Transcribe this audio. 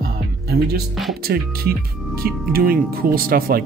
And we just hope to keep doing cool stuff like